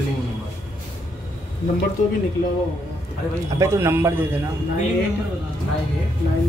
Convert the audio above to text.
Number तो अभी निकला हुआ होगा। अरे भाई अबे तू नंबर दे देना। 98 98।